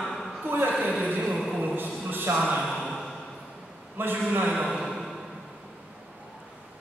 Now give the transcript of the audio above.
ကိုယ့်ရဲ့ကယ်တင်ခြင်းကိုကိုယ်မရှာနိုင်တော့ဘူး၊ မယူနိုင်တော့ဘူး။